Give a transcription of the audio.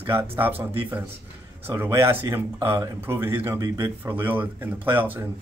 Got stops on defense. So the way I see him improving, he's going to be big for Loyola in the playoffs and.